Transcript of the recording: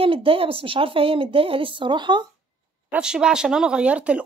هي متضايقة بس مش عارفه هي متضايقة ليه الصراحة. معرفش بقى عشان أنا غيرت.